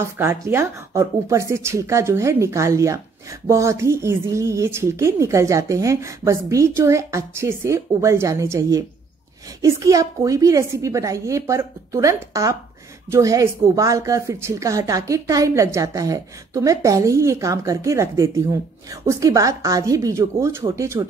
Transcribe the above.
काट लिया और ऊपर से छिलका जो है निकाल लिया। बहुत ही इजीली ये छिलके निकल जाते हैं, बस बीज जो है अच्छे से उबल जाने चाहिए। इसकी आप कोई भी रेसिपी बनाइए पर तुरंत आप जो है इसको उबाल कर फिर छिलका हटा के टाइम लग जाता है, तो मैं पहले ही ये काम करके रख देती हूँ। उसके बाद आधे बीजों को छोटे छोटे